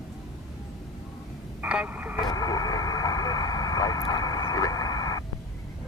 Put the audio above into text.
Right.